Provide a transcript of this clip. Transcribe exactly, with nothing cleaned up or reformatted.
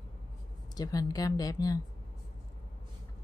Chụp hình cam đẹp nha.